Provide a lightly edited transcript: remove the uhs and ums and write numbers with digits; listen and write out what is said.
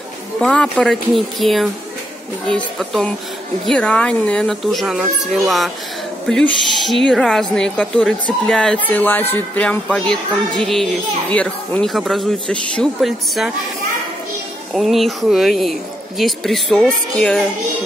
Папоротники есть, потом герань, наверное, тоже она цвела. Плющи разные, которые цепляются и лазят прям по веткам деревьев вверх. У них образуются щупальца, у них есть присоски.